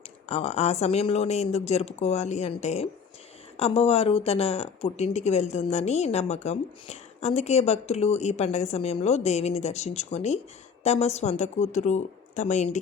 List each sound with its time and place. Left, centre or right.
0.3 s speech: left